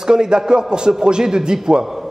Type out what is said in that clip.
Est-ce qu'on est d'accord pour ce projet de 10 points?